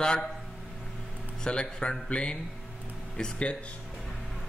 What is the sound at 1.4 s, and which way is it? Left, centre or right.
A man's voice, centre.